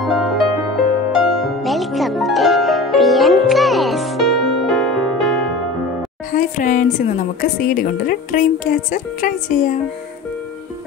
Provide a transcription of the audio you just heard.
Welcome to PNKS. Hi friends, ഇന്ന് നമുക്ക് seed കൊണ്ടൊരു dream catcher try ചെയ്യാം.